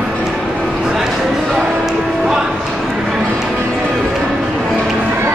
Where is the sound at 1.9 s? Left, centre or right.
Centre.